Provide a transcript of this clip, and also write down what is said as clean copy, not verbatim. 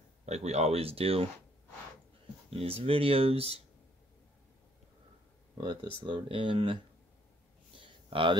Like we always do in these videos. We'll let this load in.